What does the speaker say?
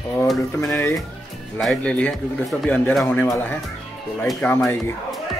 और दोस्तों मैंने ये लाइट ले ली है क्योंकि दोस्तों अभी अंधेरा होने वाला है तो लाइट काम आएगी।